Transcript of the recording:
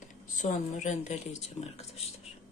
Soğanımı rendeleyeceğim arkadaşlar.